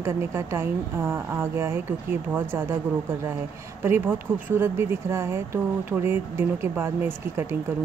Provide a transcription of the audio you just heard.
करने का टाइम आ गया है क्योंकि ये बहुत ज़्यादा ग्रो कर रहा है, पर ये बहुत खूबसूरत भी दिख रहा है। तो थोड़े दिनों के बाद मैं इसकी कटिंग करूँगी।